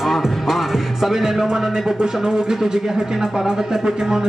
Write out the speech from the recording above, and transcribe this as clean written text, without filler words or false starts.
Sabe, né, meu mano, nem vou puxando o grito de guerra aqui na parada, até porque, mano,